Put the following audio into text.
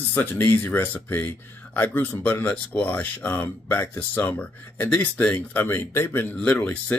This is such an easy recipe. I grew some butternut squash back this summer, and these things, I mean, they've been literally sitting.